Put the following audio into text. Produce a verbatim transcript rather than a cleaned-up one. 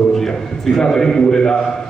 Si tratta di cure da